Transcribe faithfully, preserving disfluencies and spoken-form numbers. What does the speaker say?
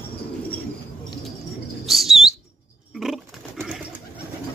(no speech)